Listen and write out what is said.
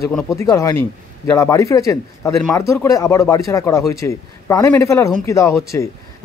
কোনো প্রতিকার হয়নি। যারা বাড়ি ফিরেছেন তাদের মারধর করে আবারও বাড়ি ছাড়া করা হয়েছে, প্রাণে মেরে ফেলার হুমকি দেওয়া হচ্ছে।